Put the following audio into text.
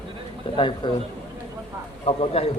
จะได้อำเภอ เขาก็ได้